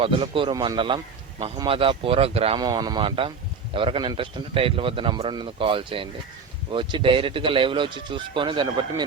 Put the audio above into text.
పొదలకూరు మండలం మహమ్మదాపుర గ్రామం అన్నమాట. ఎవరికైనా ఇంట్రెస్ట్ ఉంటే టైటిల్ వద్ద నెంబర్ ఉంటుంది, కాల్ చేయండి. వచ్చి డైరెక్ట్గా లైవ్లో వచ్చి చూసుకొని దాన్ని బట్టి మీరు.